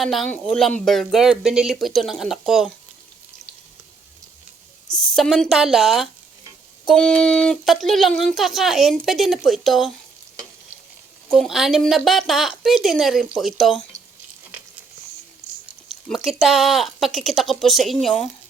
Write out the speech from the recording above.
Ng ulam burger. Binili po ito ng anak ko. Samantala, kung tatlo lang ang kakain, pwede na po ito. Kung anim na bata, pwede na rin po ito. Pakikita ko po sa inyo.